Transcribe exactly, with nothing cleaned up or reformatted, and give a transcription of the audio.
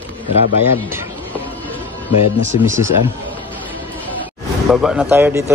Tara, bayad. Bayad na si Missus Ann. Baba na tayo dito.